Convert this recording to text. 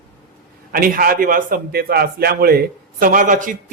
आणि हा दिवा समतेचा असल्यामुळे समाजाची.